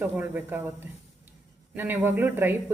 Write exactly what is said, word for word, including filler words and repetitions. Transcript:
ತೊಗೊಳ್ಬೇಕಾಗುತ್ತೆ. ನಾನು ಯಾವಾಗಲೂ ಡ್ರೈ.